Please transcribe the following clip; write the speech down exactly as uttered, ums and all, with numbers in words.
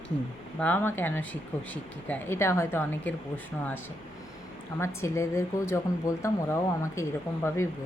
কী, বাবা মা কেন শিক্ষক শিক্ষিকা, এটা হয়তো অনেকের প্রশ্ন আসে। আমার ছেলেদেরকেও যখন বলতাম ওরাও আমাকে এরকমভাবেই।